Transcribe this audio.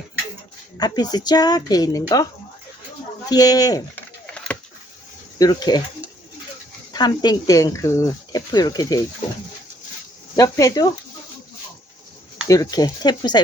아피스 쫙 돼 있는 거, 뒤에 이렇게 탐땡땡 그 테프 이렇게 돼 있고, 옆에도 이렇게 테프사.